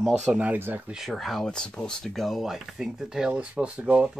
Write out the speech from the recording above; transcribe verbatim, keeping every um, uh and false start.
I'm also not exactly sure how it's supposed to go. I think the tail is supposed to go up.